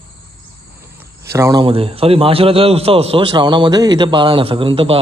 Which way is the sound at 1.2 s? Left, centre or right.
Centre.